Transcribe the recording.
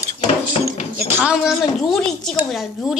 야, 다음은 한번 요리 찍어보자. 요리.